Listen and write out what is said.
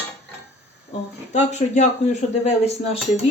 О, так що дякую, що дивились наше відео.